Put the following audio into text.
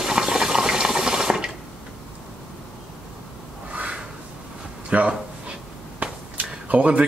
Ja. Rauchentwicklung.